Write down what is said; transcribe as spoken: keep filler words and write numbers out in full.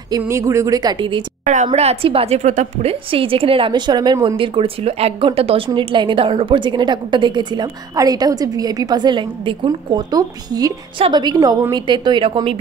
এমনি ঘুরে ঘুরে কাটিয়ে দিয়েছি। আর আমরা আছি বাজে প্রতাপপুরে, সেই যেখানে রামেশ্বরমের মন্দির করেছিল, এক ঘন্টা দশ মিনিট লাইনে দাঁড়ানোর পর যেখানে ঠাকুরটা দেখেছিলাম। আর এটা হচ্ছে ভিআইপি পাসের লাইন, দেখুন কত ভিড়। স্বাভাবিক নবমীতে তো এরকমই।